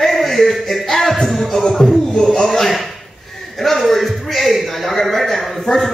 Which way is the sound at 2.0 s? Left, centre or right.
Centre.